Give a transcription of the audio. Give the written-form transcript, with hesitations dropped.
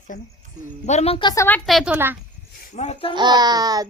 बरं, मग कसं वाटतंय तुला? मला चांगलं.